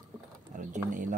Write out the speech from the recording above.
Arjun Ilaw.